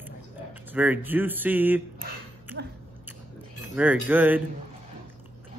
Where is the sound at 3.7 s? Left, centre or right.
Centre.